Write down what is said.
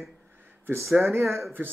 Fissaniye.